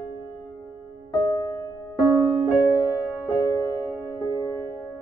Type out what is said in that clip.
(no speech)